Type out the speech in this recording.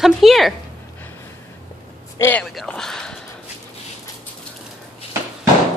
Come here. There we go.